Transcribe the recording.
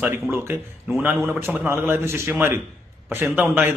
സംസാരിക്കുമ്പോഴും ഒക്കെ ന്യൂനാന്യൂനപക്ഷം വരുന്ന ആളുകളായിരുന്നു ശിഷ്യന്മാര്. പക്ഷെ എന്താ ഉണ്ടായത്?